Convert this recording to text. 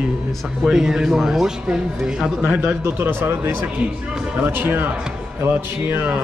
Essa cor é linda Tem ele no demais. roxo, tem ele verde. Na realidade, a doutora Sara é desse aqui. Ela tinha.